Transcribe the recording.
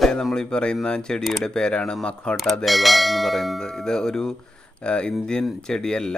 നമ്മൾ ഈ പറയുന്ന ചെടിയുടെ പേരാണ് മഖോട്ട ദേവ എന്ന് പറയുന്നത്. ഇത് ഒരു ഇന്ത്യൻ ചെടിയല്ല.